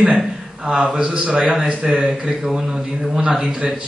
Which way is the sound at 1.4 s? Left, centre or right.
Centre.